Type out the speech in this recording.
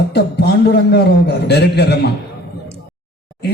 భర్త పాండురంగారావు గారు. డైరెక్ట్ గా రమ్మా.